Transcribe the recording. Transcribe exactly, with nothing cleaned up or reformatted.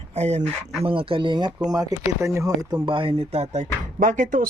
Ayan mga kalingap, kung makikita nyo ho itong bahay ni tatay. Bakit ho?